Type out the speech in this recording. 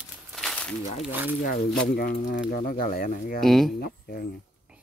Gãi cho nó ra đường bông cho nó ra lẹ này, ra nhóc ra.